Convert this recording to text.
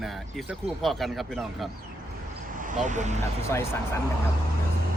นะอีกสักครู่พ่อกันครับพี่น้องครับ เบาบน ครับซอยสั่งสรรค์กันครับ